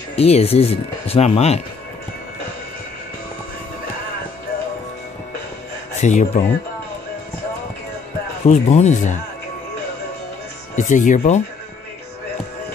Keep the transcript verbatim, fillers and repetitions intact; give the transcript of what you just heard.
Is, isn't it? It's not mine. Is it your bone? Whose bone is that? Is it your bone?